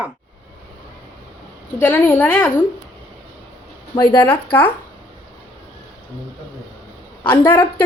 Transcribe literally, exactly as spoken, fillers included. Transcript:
तू त्याला नेला नाही अजून मैदानात का? अंधारात.